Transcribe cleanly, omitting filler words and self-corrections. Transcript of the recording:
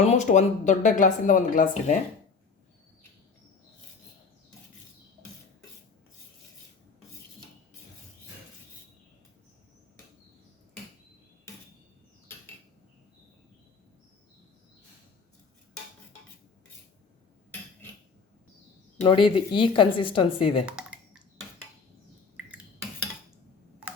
Almost ಒಂದು ದೊಡ್ಡ ಗ್ಲಾಸಿಂದ ಒಂದು ಗ್ಲಾಸ್ ಇದೆ. ನೋಡಿ, ಇದು ಈ ಕನ್ಸಿಸ್ಟೆನ್ಸಿ ಇದೆ.